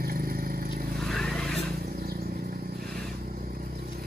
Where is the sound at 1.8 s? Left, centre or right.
Right.